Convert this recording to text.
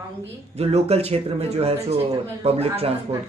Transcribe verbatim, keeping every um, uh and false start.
आऊँगी। जो लोकल क्षेत्र में जो है सो पब्लिक ट्रांसपोर्ट।